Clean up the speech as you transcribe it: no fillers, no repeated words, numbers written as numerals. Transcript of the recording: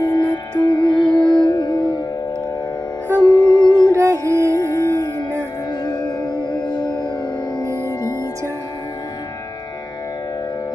न तुम, हम रहे न हम, मेरी जान।